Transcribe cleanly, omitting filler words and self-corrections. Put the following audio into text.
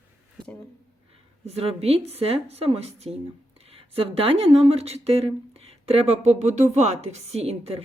Зробіть це самостійно. Завдання номер 4. Треба побудувати всі інтервали.